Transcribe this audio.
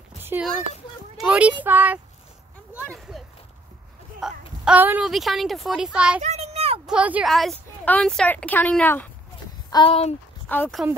2, 45. I'm waterproof. Okay, Owen will be counting to 45. Starting now. Close your eyes. Owen, start counting now. I'll come back.